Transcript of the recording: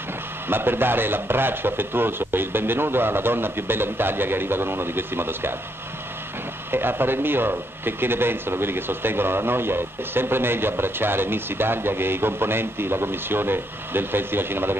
Ma per dare l'abbraccio affettuoso e il benvenuto alla donna più bella d'Italia che arriva con uno di questi motoscafi. E a parer mio, che ne pensano quelli che sostengono la noia, è sempre meglio abbracciare Miss Italia che i componenti la commissione del Festival Cinematografico.